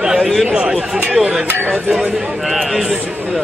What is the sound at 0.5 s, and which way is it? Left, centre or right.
Speech, right.